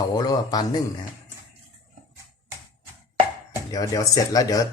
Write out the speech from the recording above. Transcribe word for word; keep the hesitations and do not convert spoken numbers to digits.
หรือว่าปลานึ่งนะฮะ เดี๋ยวเดี๋ยวเสร็จแล้วเดี๋ยว